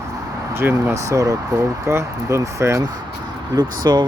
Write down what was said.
Джинма 40, Донфенг люксовий.